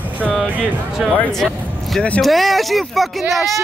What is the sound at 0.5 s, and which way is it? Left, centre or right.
Speech, right.